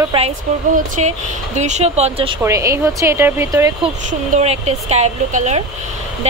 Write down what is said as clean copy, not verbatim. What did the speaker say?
Price পড়বে হচ্ছে 250 করে। এই হচ্ছে এটার ভিতরে খুব সুন্দর একটা sky blue colour.